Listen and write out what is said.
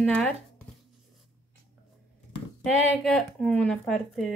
Pega una parte.